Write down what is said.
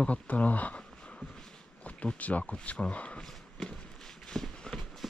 よかったな。どっちだ、こっちかな。